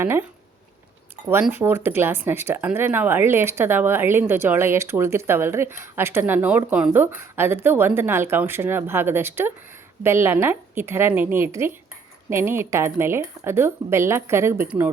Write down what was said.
ನಾನು 1/4 ಗ್ಲಾಸ್ನಷ್ಟು, ಅಂದರೆ ನಾವು ಅಳ್ಳು ಎಷ್ಟು ಅದಾವ, ಅಳ್ಳಿಂದ ಜೋಳ ಎಷ್ಟು ಉಳ್ದಿರ್ತಾವಲ್ಲ ರೀ, ಅಷ್ಟನ್ನು ನೋಡಿಕೊಂಡು ಅದ್ರದ್ದು 1/4 ಅಂಶದ ಭಾಗದಷ್ಟು ಬೆಲ್ಲನ ಈ ಥರ ನೆನೆ ಇಡ್ರಿ. ನೆನೆ ಇಟ್ಟಾದಮೇಲೆ ಅದು ಬೆಲ್ಲ ಕರಗ್ಬೇಕು ನೋಡಿ.